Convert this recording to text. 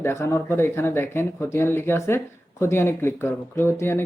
দেখানোর পরে এখানে দেখেন খতিয়ান লিখে আছে, খতিয়ানে ক্লিক করব। খতিয়ানে।